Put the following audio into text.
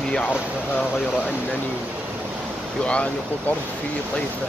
عرفها غير أنني يعانق طرفي طيفها.